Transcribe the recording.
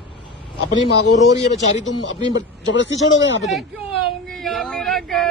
अपनी माँ को रो रही है बेचारी, तुम अपनी जबरदस्ती छोड़ोगे यहाँ पे? तुम क्यों आऊंगी यार, मेरा घर।